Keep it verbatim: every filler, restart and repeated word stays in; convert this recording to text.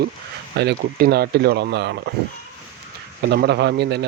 അതിന്റെ കുട്ടി നാട്ടിൽ വളർന്നതാണ്. അപ്പം നമ്മുടെ ഫാമിൽ നിന്ന് തന്നെ.